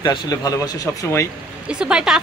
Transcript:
আসলে ভালোবাসে সবসময়। ইউসুফ ভাই।